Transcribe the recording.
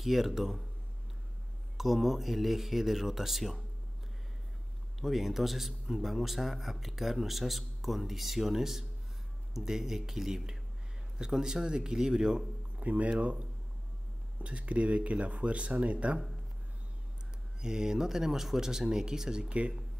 Izquierdo como el eje de rotación. Muy bien, entonces vamos a aplicar nuestras condiciones de equilibrio. Las condiciones de equilibrio, primero se escribe que la fuerza neta, no tenemos fuerzas en X, así que